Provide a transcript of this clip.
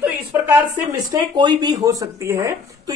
तो इस प्रकार से मिस्टेक कोई भी हो सकती है। तो।